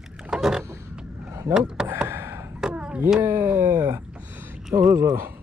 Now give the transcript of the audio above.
Nope. Yeah. Oh, there's a